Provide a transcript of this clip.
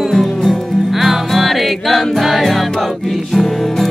আমারে কান্দায়া পাও কি সুখ।